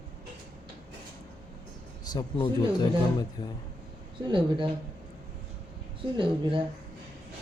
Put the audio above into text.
સપનું જોતો હોય, ગમે તે હોય. શું લેવું બેટા? શું લેવું બેટા?